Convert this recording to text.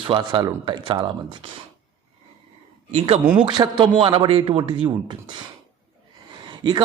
విశ్వాసాలు ఉంటాయి చాలామందికి. ఇంకా ముముక్షత్వము అనబడేటువంటిది ఉంటుంది. ఇక